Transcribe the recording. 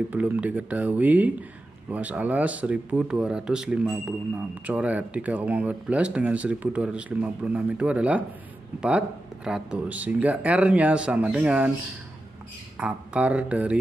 Belum diketahui, luas alas 1256. Coret 3,14 dengan 1256 itu adalah 400. Sehingga R-nya sama dengan akar dari